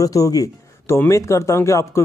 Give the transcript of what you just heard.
होगी। तो उम्मीद करता हूँ कि आपको।